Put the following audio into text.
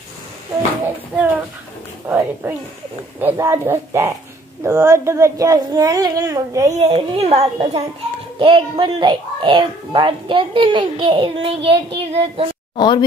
तो और कोई के साथ करता है तो वो तो बच्चे हंसते हैं, लेकिन मुझे ये नहीं बात पसंद कि एक बंदा एक बात कहते हैं ना कि इसमें ये चीज़ है तो। और भी।